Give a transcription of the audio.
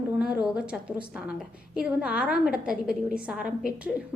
ருண ரோக சத்துருஸ்தானங்க. இது வந்து 6ஆம் இடத்த அதிபதியுடைய சாரம் பெற்று